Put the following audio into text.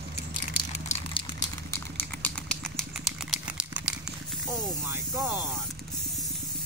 โอ้ my god.